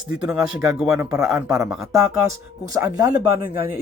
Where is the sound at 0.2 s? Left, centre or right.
Centre.